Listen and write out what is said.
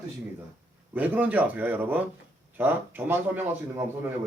뜻입니다. 왜 그런지 아세요, 여러분? 자, 저만 설명할 수 있는 거 한번 설명해.